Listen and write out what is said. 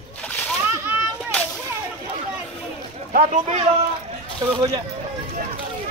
3-0. Ngoja.